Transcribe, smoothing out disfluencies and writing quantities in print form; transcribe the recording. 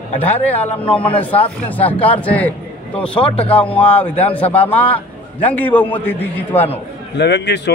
અઢારે આલમનો મને સાથ ને સહકાર છે તો 100% હું આ વિધાનસભામાં જંગી બહુમતીથી જીતવાનો. લવિંગજી.